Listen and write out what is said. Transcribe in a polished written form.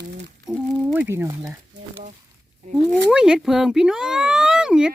โอ้ยพี่น้องล่ะ แม่นบ่ โอ้ยเห็ดเพิงพี่น้องเห็ด